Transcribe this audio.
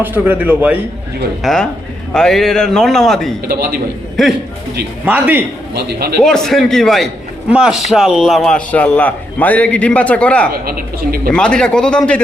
নষ্ট করে দিল ভাই। জি ভাই। হ্যাঁ, আর এটা নর না মাদি? এটা মাদি ভাই। হেই, জি। মাদি? মাদি, 100। করছেন কি ভাই? মাশাআল্লাহ মাশাআল্লাহ। মাদিটা কি ডিম বাচ্চা করা? 100% ডিম। মাদিটা কত দাম চাইতে?